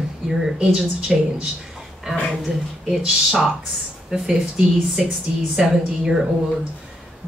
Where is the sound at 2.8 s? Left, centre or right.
Centre.